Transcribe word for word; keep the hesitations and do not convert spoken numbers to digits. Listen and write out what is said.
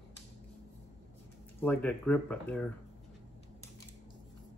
I like that grip right there.